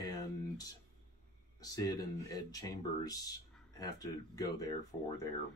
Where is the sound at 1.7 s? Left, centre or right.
Centre.